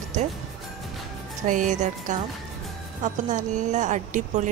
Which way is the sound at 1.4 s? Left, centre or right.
Right.